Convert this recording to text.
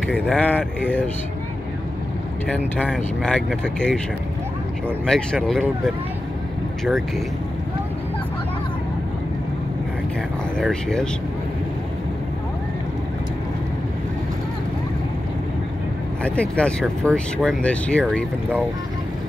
Okay, that is 10 times magnification. So it makes it a little bit jerky. I can't, oh, there she is. I think that's her first swim this year, even though